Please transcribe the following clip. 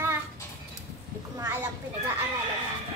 Hindi ko maalam pinag-aaralan namin.